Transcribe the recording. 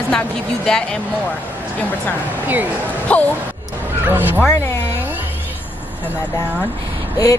Not give you that and more in return. Period. Pull. Good morning. Turn that down. It